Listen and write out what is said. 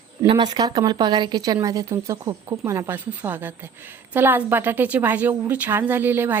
नमस्कार, कमल पगारे किचनमध्ये तुमचं खूप खूप मनापासून स्वागत आहे. चला, आज बटाट्याची भाजी एवढी छान झालेली आहे.